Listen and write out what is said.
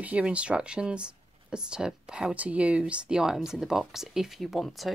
Your instructions as to how to use the items in the box if you want to.